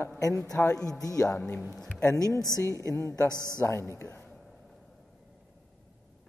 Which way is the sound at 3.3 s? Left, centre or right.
Right.